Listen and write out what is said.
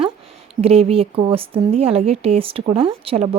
Gravy ఎక్కువ వస్తుంది, అలాగే టేస్ట్ కూడా చాలా.